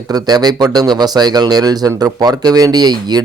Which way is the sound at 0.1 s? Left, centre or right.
Right.